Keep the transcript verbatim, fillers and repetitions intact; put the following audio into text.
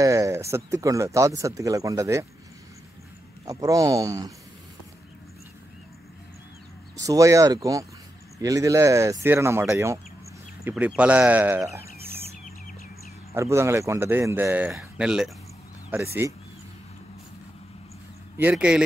சத்து கொண்ட தாது சத்துக்களை கொண்டது. அப்புறம் சுவையாக இருக்கும், எளிதில் சீரணம் அடையும். இப்படி பல அற்புதங்களை கொண்டது இந்த நெல் அரிசி. இயற்கையிலே.